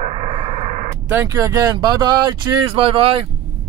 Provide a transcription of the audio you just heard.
Thank you again. Bye bye. Cheers. Bye bye.